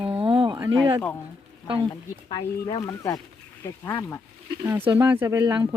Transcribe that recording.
อันนี้เรา ใส่กล่อง กล่อง มันหยิบไปแล้วมันจะช้ำอ่ะ ส่วนมากจะเป็นลังผ